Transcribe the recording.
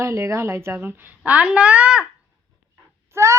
राहिले घालायचं अजून. अण्णा. चल.